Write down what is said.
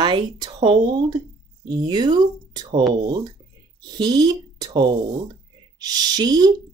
I told, you told, he told, she